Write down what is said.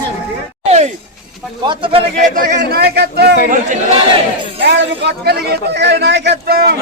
కొత్తపల్లి గీత గారి నాయకత్వం, మేడం కొత్తపల్లి గీత గారి నాయకత్వం.